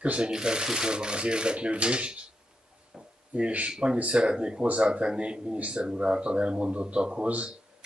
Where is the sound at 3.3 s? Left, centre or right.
Right.